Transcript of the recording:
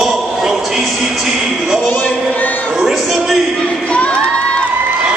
From TCT Level 8, Marissa B.